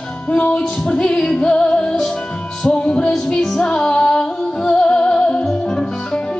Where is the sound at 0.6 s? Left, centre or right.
Centre.